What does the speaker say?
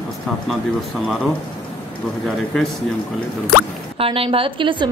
स्थापना दिवस समारोह 2021 CM college Darbhanga. R9 Bharat के लिए।